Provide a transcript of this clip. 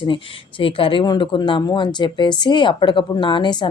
So ఈ curry వండుకుందాము అని చెప్పేసి అప్పటికప్పుడు నానేసాను.